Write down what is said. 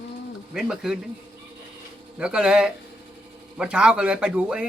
เว้นมาคืนนึง แล้วก็เลย วันเช้าก็เลยไปดูเอ๊ะ